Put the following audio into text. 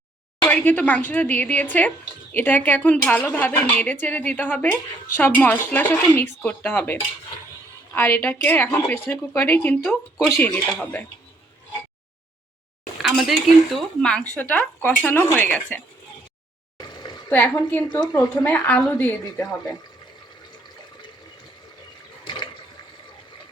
কুকারে কিন্তু মাংসটা দিয়ে দিয়েছে। এটাকে এখন ভালোভাবে নেড়ে চেড়ে দিতে হবে, সব মশলার সাথে মিক্স করতে হবে। আর এটাকে এখন প্রেসার কুকারে কিন্তু কষিয়ে নিতে হবে। আমাদের কিন্তু মাংসটা কষানো হয়ে গেছে। তো এখন কিন্তু প্রথমে আলু দিয়ে দিতে হবে।